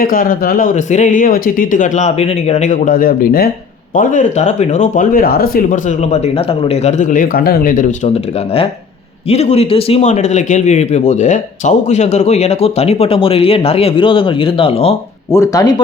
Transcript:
காரணத்தினால அவர் சிறையிலேயே வச்சு தீர்த்து கட்டலாம் அப்படின்னு நீங்கள் நினைக்கக்கூடாது அப்படின்னு பல்வேறு தரப்பினரும் பல்வேறு அரசியல் விமர்சகர்களும் பார்த்தீங்கன்னா தங்களுடைய கருத்துக்களையும் கண்டனங்களையும் தெரிவிச்சுட்டு வந்துட்டு இருக்காங்க. இது குறித்து சீமான் இடத்துல கேள்வி எழுப்பிய போது, சவுக்கு சங்கருக்கும் எனக்கும் தனிப்பட்ட முறையிலேயே நிறைய விரோதங்கள் இருந்தாலும் ஒரு தனிப்பட்ட